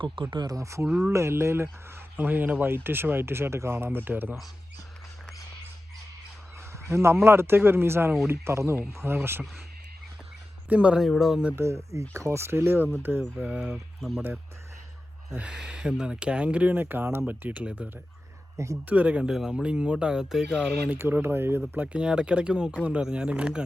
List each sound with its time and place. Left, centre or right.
0.4 s speech: right
2.1 s speech: right
6.8 s speech: right
10.7 s speech: right
11.2 s speech: centre
11.5 s speech: right
13.6 s speech: centre
15.4 s speech: centre; by 17.2 s right
17.2 s speech: right
18.5 s speech: right
18.9 s speech: right
21.0 s speech: right
21.9 s speech: centre